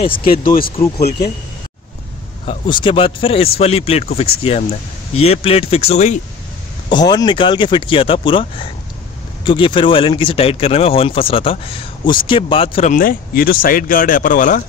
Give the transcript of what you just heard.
इसके दो स्क्रू खोल के, हाँ, उसके बाद फिर इस वाली प्लेट को फिक्स किया हमने। ये प्लेट फिक्स हो गई, हॉर्न निकाल के फिट किया था पूरा, क्योंकि फिर वो एलन की से टाइट करने में हॉर्न फंस रहा था। उसके बाद फिर हमने ये जो साइड गार्ड है अपर वाला,